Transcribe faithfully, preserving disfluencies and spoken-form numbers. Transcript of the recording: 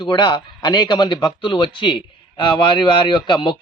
కూడా అనేక మంది భక్తులు వచ్చి ఆ, వారి వారి యొక్క మొక్కు.